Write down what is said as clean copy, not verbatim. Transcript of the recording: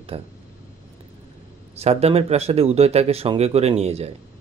সাদ্দামের প্রাসাদে উদয় তাকে সঙ্গে করে নিয়ে যায়।